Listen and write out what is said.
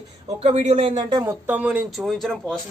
ఒక్క వీడియోలో ఏంటంటే మొత్తం నేను చూపించడం పాసిబుల్.